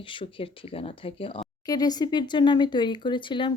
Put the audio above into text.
সুখের ঠিকানা থাকে। আজকের রেসিপির জন্য আমি তৈরি করেছিলাম।